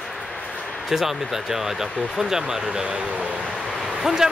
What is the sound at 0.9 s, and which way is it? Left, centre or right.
Speech, centre.